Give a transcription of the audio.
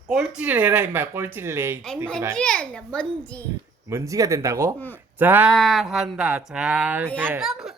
꼴찌를 해라 임마. 꼴찌를 해. 아니, 먼지야, 먼지. 먼지가 된다고? 응. 잘한다. 잘해. 아니, 아빠.